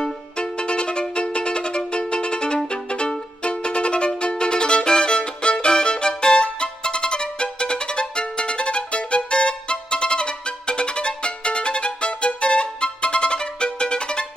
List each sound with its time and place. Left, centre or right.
0.4 s music: left